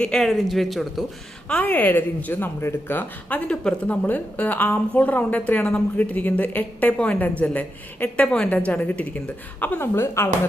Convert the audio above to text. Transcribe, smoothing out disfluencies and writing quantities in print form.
7.5 inch വെച്ച് കൊടുത്തു. ആ 7.5 ഇഞ്ച് നമ്മൾ എടുക്കുക. അതിന്റെ അപ്പുറത്ത് നമ്മൾ arm hole round എത്രയാണ് നമുക്ക് കിട്ടിയിരിക്കുന്നത്? 8.5 അല്ലേ? 8.5 ആണ് കിട്ടിയിരിക്കുന്നത്. അപ്പോൾ നമ്മൾ അളന്നെടുക്കുക.